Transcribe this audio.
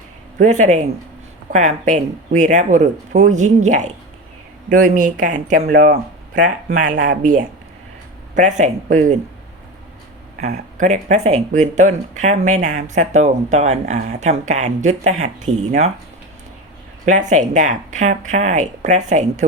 เพื่อแสดงความเป็นวีรบุรุษผู้ยิ่งใหญ่ โดยมีการจำลองพระมาลาเบี่ยง พระแสงปืน เขาเรียกพระแสงปืนต้นข้ามแม่น้ำสะโตงตอนทำการยุทธหัตถีเนาะ พระแสงดาบคาบค่าย พระแสง